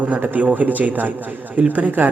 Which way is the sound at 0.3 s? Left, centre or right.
Right.